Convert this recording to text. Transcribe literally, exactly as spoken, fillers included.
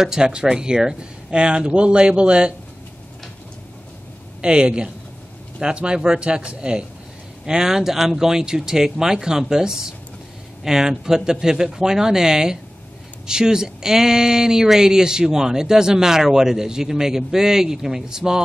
Vertex right here, and we'll label it A again. That's my vertex A. And I'm going to take my compass and put the pivot point on A. Choose any radius you want. It doesn't matter what it is. You can make it big, you can make it small.